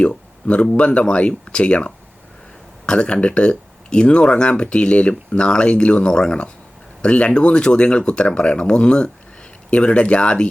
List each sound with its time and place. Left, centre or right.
0.0 s speech: left